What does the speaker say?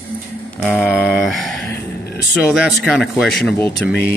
So that's kind of questionable to me.